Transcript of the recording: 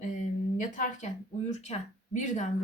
Yatarken, uyurken birden.